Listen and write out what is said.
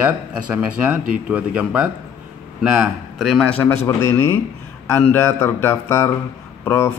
Lihat SMS-nya di 234. Nah, terima SMS seperti ini, Anda terdaftar.